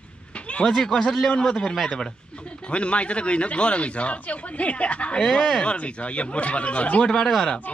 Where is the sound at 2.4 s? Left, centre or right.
Left.